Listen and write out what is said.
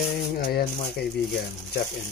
Ayan mga kaibigan, Jack and